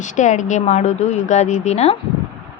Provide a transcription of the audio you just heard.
ಇಷ್ಟೇ ಅಡುಗೆ ಮಾಡೋದು ಯುಗಾದಿ ದಿನ.